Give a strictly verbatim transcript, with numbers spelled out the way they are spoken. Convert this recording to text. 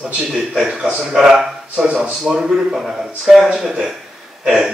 用いていったりとか、それからそれぞれの small group の中で使い始めて。